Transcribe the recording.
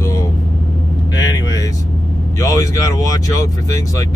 So, anyways, you always got to watch out for things like